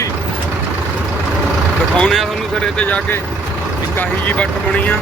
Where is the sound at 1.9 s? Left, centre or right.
Centre.